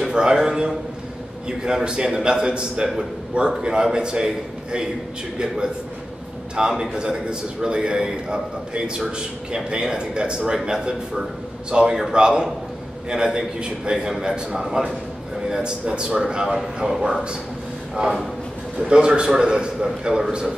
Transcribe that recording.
For hiring you. You can understand the methods that would work. You know, I might say, hey, you should get with Tom because I think this is really a paid search campaign. I think that's the right method for solving your problem, and I think you should pay him X amount of money. I mean, that's sort of how it works. But those are sort of the pillars of